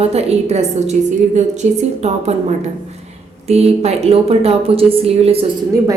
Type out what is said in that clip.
తర్వాత ఈ డ్రెస్ వచ్చేసి, ఇది వచ్చేసి టాప్ అనమాట. ఇది పై లోపల టాప్ వచ్చేసి స్లీవ్లెస్ వస్తుంది.